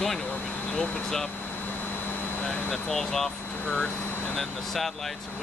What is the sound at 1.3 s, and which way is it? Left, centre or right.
Vehicle, left.